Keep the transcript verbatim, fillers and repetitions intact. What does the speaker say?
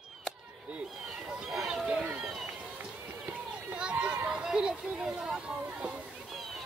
This is the game ball. No, I just put it through the little hole thing.